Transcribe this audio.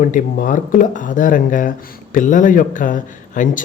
మార్కుల ఆధారంగా పిల్లల యొక్క అంచనా.